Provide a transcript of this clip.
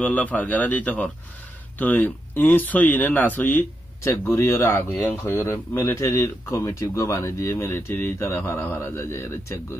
Bolla fargara dito hoór. Toi iín sóiyi né nasóiyi cek goríyore agoi en hoiyóre militerir komiti uggúa banai diyé, militeri ítara fara fara zai zaiyóre cek gorí.